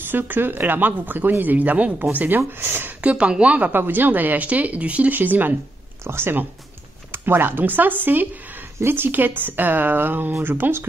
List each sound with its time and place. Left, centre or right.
0.0 s speech: right
3.0 s a woman's voice: centre
3.7 s speech: right